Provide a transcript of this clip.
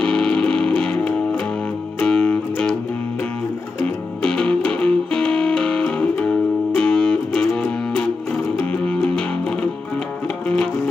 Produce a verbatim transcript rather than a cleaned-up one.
(no speech)